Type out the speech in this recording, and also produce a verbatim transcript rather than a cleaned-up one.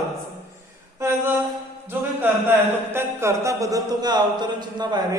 जो काही कर्ता आहे तो त्या कर्ता बदलतो का? अवतरण चिन्ह बाहेर.